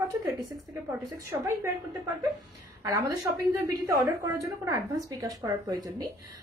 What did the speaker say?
পাচ্ছ 36 থেকে 46 সবাই ওয়্যার করতে পারবে। আর আমাদের শপিং জোন বিডিতে অর্ডার করার জন্য কোনো অ্যাডভান্স বিকাশ করার প্রয়োজন নেই।